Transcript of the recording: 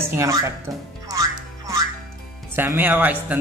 இன்ட்ரெஸ்டிங்கான ஃபேக்ட் தான். செம்மையாக வாய்ஸ்.